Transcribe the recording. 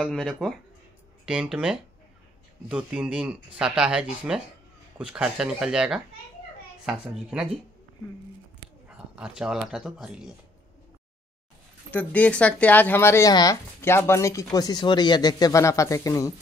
कल मेरे को टेंट में 2-3 दिन साटा है, जिसमें कुछ खर्चा निकल जाएगा साग सब्जी के ना जी। हाँ, और चावल आटा तो भर ही लिए थे। तो देख सकते हैं आज हमारे यहाँ क्या बनने की कोशिश हो रही है, देखते बना पाते कि नहीं।